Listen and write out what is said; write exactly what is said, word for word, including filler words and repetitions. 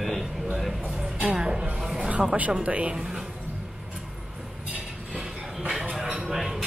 อ่าเขาก็ชมตัวเองนะคะ